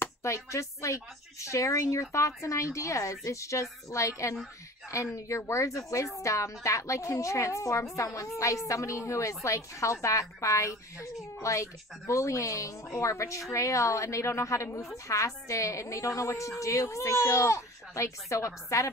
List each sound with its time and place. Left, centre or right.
0.2 s a woman's voice: left